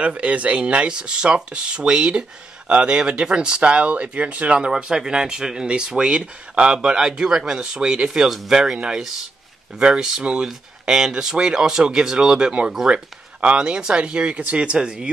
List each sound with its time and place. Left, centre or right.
0.0 s speech: right